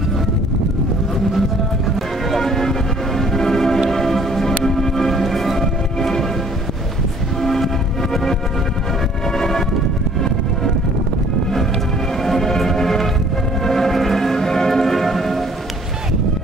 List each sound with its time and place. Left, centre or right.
2.3 s a sound: centre
3.2 s music: centre
7.4 s music: centre
9.4 s music: centre
12.3 s music: centre